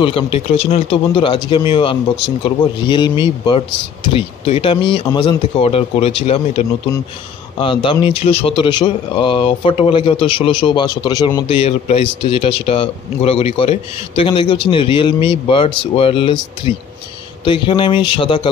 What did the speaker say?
Welcome take channel. তো বন্ধুরা, আজকে আমি আনবক্সিং করব Realme Buds 3। তো এটা আমি আমাজন থেকে অর্ডার করেছিলাম। এটা নতুন, দাম নিয়েছিল 1700, অফারটা লাগে হয়তো 1600 বা 1700-র মধ্যে এর প্রাইসটা যেটা সেটা ঘোরাঘুরি করে। তো এখানে দেখতে পাচ্ছেন Realme Buds Wireless 3। তো এখানে আমি সাদা।